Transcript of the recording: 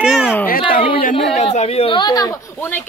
Estas uñas nunca han sabido. No, tampoco. Uno hay